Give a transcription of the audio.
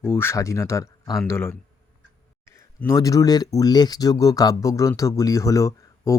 ও স্বাধীনতার আন্দোলন। নজরুলের উল্লেখযোগ্য কাব্যগ্রন্থগুলি হল ও।